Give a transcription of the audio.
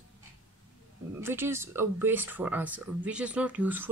Which is a waste for us, which is not useful.